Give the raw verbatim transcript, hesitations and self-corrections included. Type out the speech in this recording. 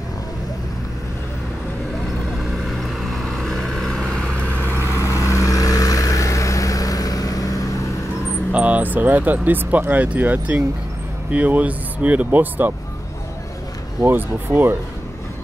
Uh, so right at this spot right here, I think here was where the bus stop was before.